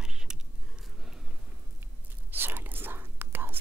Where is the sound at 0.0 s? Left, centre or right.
Centre.